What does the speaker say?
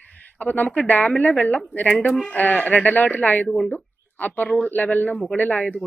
അപ്പോൾ നമുക്ക് ഡാമിലെ വെള്ളം രണ്ടും റെഡ് അലേർട്ടിലായതുകൊണ്ടും അപ്പർ റൂൾ ലെവലിന് മുകളിലായതുകൊണ്ടും.